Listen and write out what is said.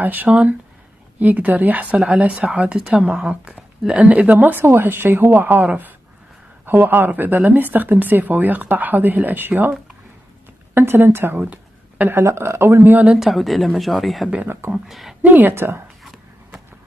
عشان يقدر يحصل على سعادته معك، لأن إذا ما سوى هالشي هو عارف إذا لم يستخدم سيفه ويقطع هذه الأشياء أنت لن تعود، أو المياه لن تعود إلى مجاريها بينكم. نيته.